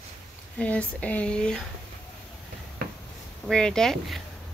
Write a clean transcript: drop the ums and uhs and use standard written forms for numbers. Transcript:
Here's a rear deck.